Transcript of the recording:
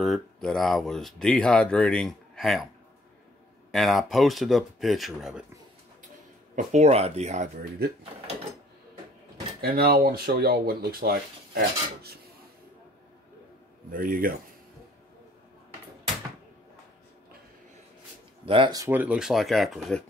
Group that I was dehydrating ham, and I posted up a picture of it before I dehydrated it. And now I want to show y'all what it looks like afterwards. There you go. That's what it looks like afterwards.